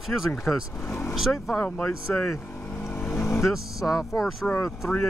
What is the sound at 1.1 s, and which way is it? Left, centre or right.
Speech, centre.